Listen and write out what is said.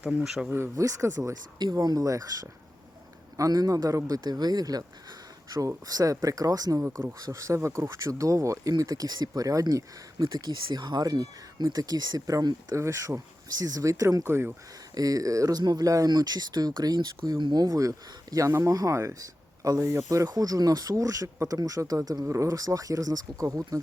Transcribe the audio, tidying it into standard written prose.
Тому що ви висказались і вам легше. А не треба робити вигляд, що все прекрасно вокруг, що все вокруг чудово, і ми такі всі порядні, ми такі всі гарні, ми такі всі прям, ви що, всі з витримкою, і розмовляємо чистою українською мовою. Я намагаюсь. Але я переходжу на суржик, тому що росла хер зна скільки год.